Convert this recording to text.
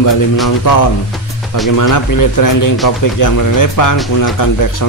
Kembali menonton. Bagaimana pilih trending topik yang relevan, gunakan backsound.